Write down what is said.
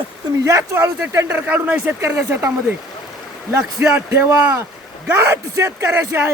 तुम्ही याच वाळूचे टेंडर काढू नये शेतकऱ्याच्या शेतामध्ये. लक्षात ठेवा, गाठ शेतकऱ्याशी आहे.